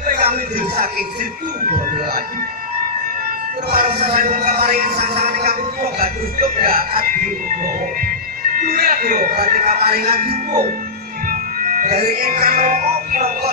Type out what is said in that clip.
Ingkang mijil saking Situ Bondo Ayu. Kepareng sasampunipun kaparingan sangsangan ingkang rupa Gatus Yoga Adi Nugroho. Luwih badhe kaparingan duka. Dereng ingkang Rama pinangka.